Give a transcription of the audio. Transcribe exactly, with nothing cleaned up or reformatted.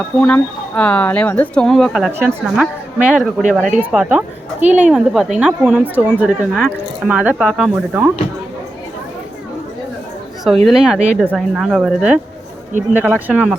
பூனம் லே வந்து stone work collections நம்ம மேலே இருக்கக்கூடிய வெரைட்டிஸ் பார்த்தோம். கீழேயும் வந்து பார்த்திங்கன்னா பூனம் ஸ்டோன்ஸ் இருக்குங்க. நம்ம அதை பார்க்காம விட்டுட்டோம். ஸோ இதுலேயும் அதே டிசைன் தாங்க வருது. இந்த கலெக்ஷன் நம்ம.